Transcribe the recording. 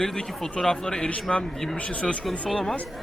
Galerideki fotoğraflara erişmem gibi bir şey söz konusu olamaz.